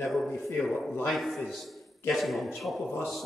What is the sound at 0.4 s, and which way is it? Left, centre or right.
A man's voice, centre.